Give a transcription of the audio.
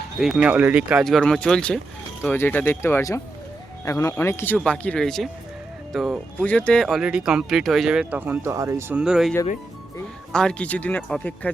তো এখানে অলরেডি কাজকর্ম চলছে, তো যেটা দেখতে পারছো এখনও অনেক কিছু বাকি রয়েছে। তো পুজোতে অলরেডি কমপ্লিট হয়ে যাবে, তখন তো আরোই সুন্দর হয়ে যাবে। আর কিছুদিনের অপেক্ষা।